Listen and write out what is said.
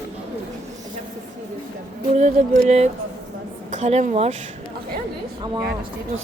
Burada da böyle kalem var. Ama.